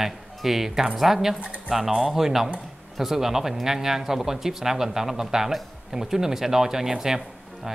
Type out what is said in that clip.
Thì cảm giác nhá là nó hơi nóng, thực sự là nó phải ngang ngang so với con chip Snapdragon 8588 đấy. Thì một chút nữa mình sẽ đo cho anh em xem.